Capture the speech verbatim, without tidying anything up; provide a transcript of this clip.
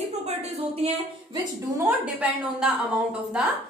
Properties होती हैं which do not depend on the amount of the।